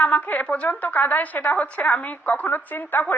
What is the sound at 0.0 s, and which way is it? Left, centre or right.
A woman's voice, left.